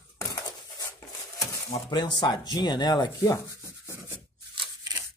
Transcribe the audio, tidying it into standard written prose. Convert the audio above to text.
Uma prensadinha nela aqui, ó.